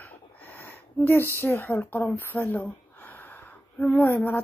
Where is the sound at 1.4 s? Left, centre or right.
Left.